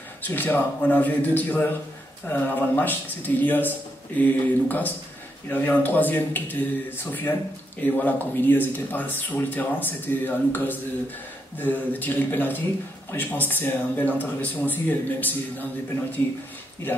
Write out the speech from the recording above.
Sur le terrain, on avait deux tireurs avant le match, c'était Elias et Lucas. Il y avait un troisième qui était Sofiane. Et voilà, comme Elias n'était pas sur le terrain, c'était à Lucas de tirer le penalty. Après, je pense que c'est une belle intervention aussi, même si dans les penalties, il a